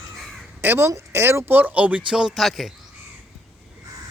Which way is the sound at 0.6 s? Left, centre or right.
Right.